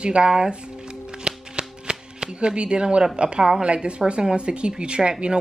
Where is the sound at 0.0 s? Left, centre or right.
Right.